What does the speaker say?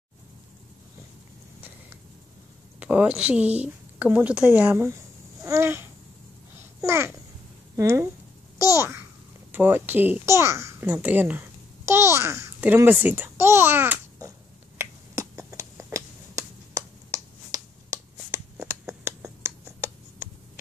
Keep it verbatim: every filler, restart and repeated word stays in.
Pochi, ¿cómo tú te llamas? Ma. ¿Mm? Tea. Pochi. Tea. No, tía no. Tea. Tira un besito. Tea.